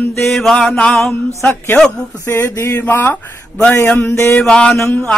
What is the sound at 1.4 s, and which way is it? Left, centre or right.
Speech, left.